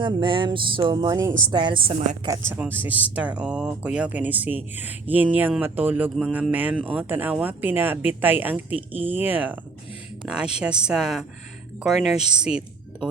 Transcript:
Ma'am, so morning style sa mga cat sa akong sister. Oh, kuyaw kini si Yin Yang matulog, mga ma'am. Oh, tanawa, pinabitay ang tiil. Naa siya sa corner seat. Oh.